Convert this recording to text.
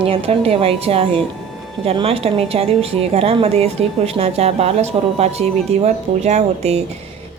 नियंत्रण ठेवायचे आहे. जन्माष्टमीच्या दिवशी घरामध्ये श्रीकृष्णाच्या बालस्वरूपाची विधिवत पूजा होते.